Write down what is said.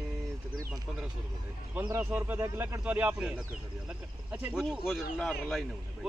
تقریباً 1500 روپے دا۔ 1500 روپے دا ہک۔ لکڑ تہاݙی اپݨی ہے؟ لکڑ ساݙی اپݨی۔ لکڑ۔ اچھا، کجھ رلائی نے انہیں بھائی۔